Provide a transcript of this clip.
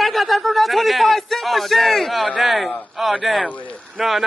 I got that from that 25 cent machine. Oh, dang. Oh, damn. No.